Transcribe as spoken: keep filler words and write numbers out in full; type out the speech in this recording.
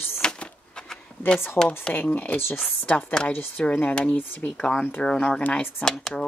This whole thing is just stuff that I just threw in there that needs to be gone through and organized because I'm gonna throw